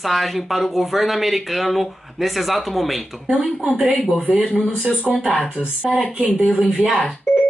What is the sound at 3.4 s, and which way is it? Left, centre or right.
Speech, right.